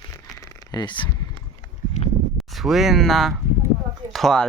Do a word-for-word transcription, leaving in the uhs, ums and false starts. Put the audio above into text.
Jest. Słynna toaleta.